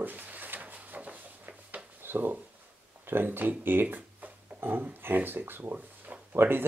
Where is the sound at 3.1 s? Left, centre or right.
Right.